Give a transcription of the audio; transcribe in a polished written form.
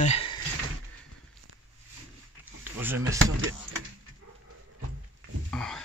Otworzymy sobie. O.